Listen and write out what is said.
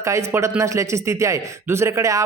काहीच पडत नसल्याची स्थिती आहे. दुसरीकडे.